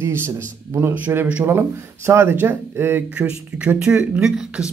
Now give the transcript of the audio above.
Değilsiniz. Bunu söylemiş olalım. Sadece kötülük kısmı.